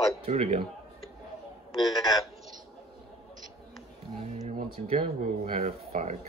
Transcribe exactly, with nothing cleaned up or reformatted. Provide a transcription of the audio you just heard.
Do it again. Yeah. And once again, we'll have five.